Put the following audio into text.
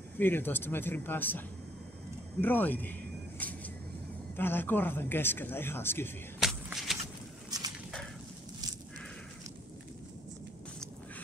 15 metrin päässä droidi. Täällä korven keskellä ihan skifiä.